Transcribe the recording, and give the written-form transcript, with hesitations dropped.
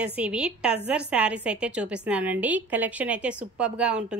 ఇవి టజర్ శారీస్ అయితే చూపిస్తున్నానండి. కలెక్షన్ అయితే సూపర్గా ఉంటుంది.